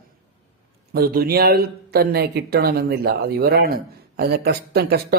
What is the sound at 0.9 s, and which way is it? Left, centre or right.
Speech, right.